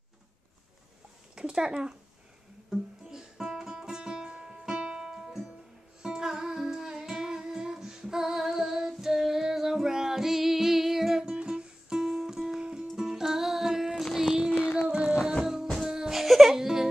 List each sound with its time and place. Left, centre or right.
1.3 s speech: centre
2.7 s music: centre
11.2 s music: centre
14.5 s child singing: left
14.9 s music: centre